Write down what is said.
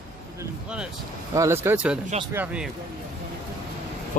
Forbidden Planet. Alright, let's go to it then. Shaftesbury Avenue.